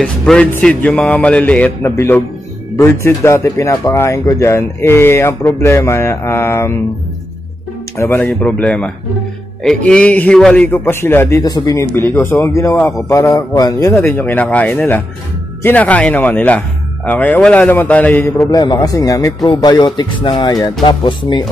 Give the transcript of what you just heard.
Bird seed, yung mga maliliit na bilog. Bird seed dati pinapakain ko dyan. Eh, ang problema, ano ba naging problema? Eh, ihiwalay ko pa sila dito sa binibili ko. So, ang ginawa ko, para, yun na rin yung kinakain nila. Kinakain naman nila. Okay, wala naman tayo nagiging problema kasi nga may probiotics na nga yan. Tapos may